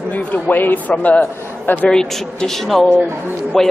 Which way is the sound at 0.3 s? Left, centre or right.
Left.